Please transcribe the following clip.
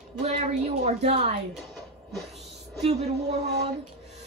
Wherever you are, die. You stupid warthog.